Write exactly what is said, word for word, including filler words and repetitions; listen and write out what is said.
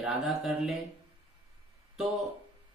इरादा कर ले तो।